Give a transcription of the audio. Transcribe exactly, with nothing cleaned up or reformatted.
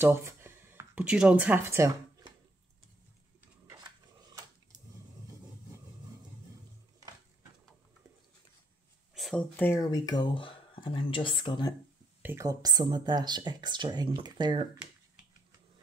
Stuff, but you don't have to. So there we go, and I'm just gonna pick up some of that extra ink there.